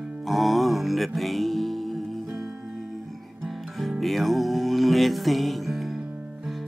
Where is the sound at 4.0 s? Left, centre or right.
Centre.